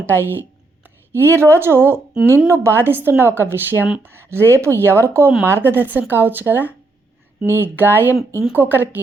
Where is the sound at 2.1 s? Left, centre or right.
Centre.